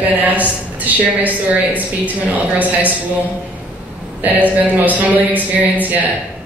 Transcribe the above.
Been asked to share my story and speak to an all-girls high school. That has been the most humbling experience yet.